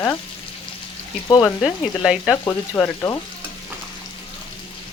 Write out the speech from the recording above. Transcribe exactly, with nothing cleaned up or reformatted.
இப்போது வந்து இது லைட்டாக கொதிச்சு வரட்டும்.